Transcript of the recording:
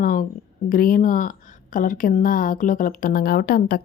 మనం green colour కింద ఆకులో కలుపుతున్నాం కాబట్టి అంత.